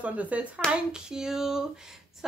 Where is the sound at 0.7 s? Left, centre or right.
Centre.